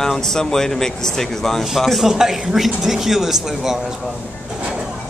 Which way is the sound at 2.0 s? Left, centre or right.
Centre.